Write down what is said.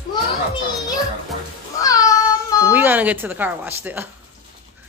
I don't have time, man. I gotta work. Mama. We gonna get to the car wash still.